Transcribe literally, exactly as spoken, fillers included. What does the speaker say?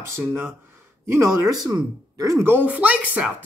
And, uh, you know, there's some, there's some gold flakes out there.